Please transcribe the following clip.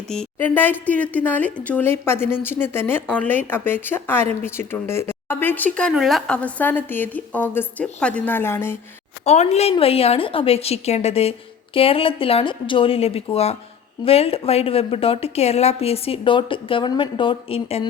2024 July 15-ന് തന്നെ online അപേക്ഷ ആരംഭിച്ചിട്ടുണ്ട്. അപേക്ഷിക്കാനുള്ള അവസാന തീയതി ഓഗസ്റ്റ് 14 ആണ്. ഓൺലൈൻ വഴിയാണ് അപേക്ഷിക്കേണ്ടത്. കേരളത്തിലാണ് ജോലി ലഭിക്കുക. worldwideweb.keralapsc.government.in എന്ന.